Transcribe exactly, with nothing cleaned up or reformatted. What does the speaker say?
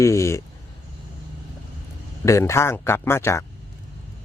ที่ เดินทางกลับมาจาก